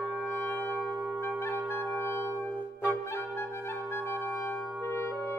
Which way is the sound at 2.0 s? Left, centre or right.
Left.